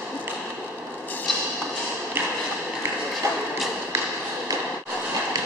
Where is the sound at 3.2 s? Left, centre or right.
Right.